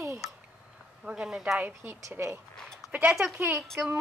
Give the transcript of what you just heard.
We're gonna die of heat today. But that's okay. Good